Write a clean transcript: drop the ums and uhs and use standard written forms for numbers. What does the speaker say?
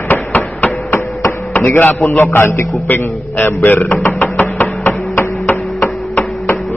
Niki rak pun kula ganti kuping ember.